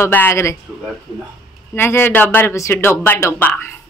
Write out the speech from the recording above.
ବ୍ୟାଗରେ ନା, ସେ ଡବାରେ ପଶିବ, ଡବା ଡବା।